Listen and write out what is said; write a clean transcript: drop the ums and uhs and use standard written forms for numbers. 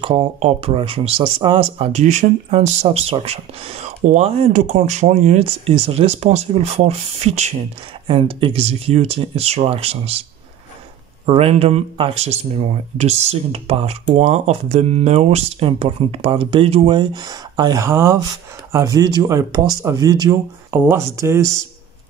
Operations such as addition and subtraction, while the control unit is responsible for fetching and executing instructions. Random access memory, the second part, one of the most important part. By the way, I have a video, I post a video last days.